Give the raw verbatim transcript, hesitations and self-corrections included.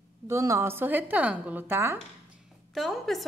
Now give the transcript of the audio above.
do nosso retângulo, tá? Então, pessoal,